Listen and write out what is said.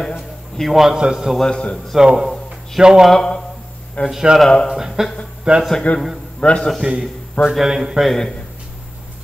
He wants us to listen. So show up and shut up. That's a good recipe for getting faith.